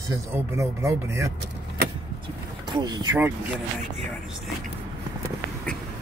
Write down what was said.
It says open, open, open here. Close the trunk and get an idea on this thing.